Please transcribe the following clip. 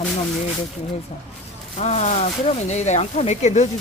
놈 이렇게 해서. 아, 그러면 여기다 양파 몇 개 넣어주.